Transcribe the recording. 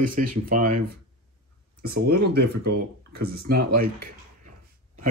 PlayStation 5, it's a little difficult because it's not like